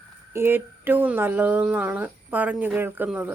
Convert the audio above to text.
ഏറ്റവും നല്ലതെന്നാണ് പറഞ്ഞു കേൾക്കുന്നത്.